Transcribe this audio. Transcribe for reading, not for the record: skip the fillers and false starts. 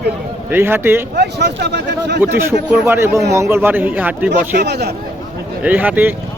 এই হাটে প্রতি শুক্রবার এবং মঙ্গলবার এই হাটটি বসে। এই হাটে।